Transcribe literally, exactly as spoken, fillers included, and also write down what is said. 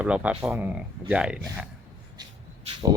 เราพักห้องใหญ่นะฮะ เพราะ